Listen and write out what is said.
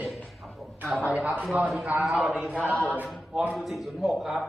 ครับผม ต่อไปเลยครับพี่พรสวัสดีครับ สวัสดีครับผมพรดุสิต06ครับ